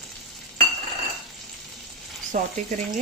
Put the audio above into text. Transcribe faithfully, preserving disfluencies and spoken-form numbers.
Saute करेंगे।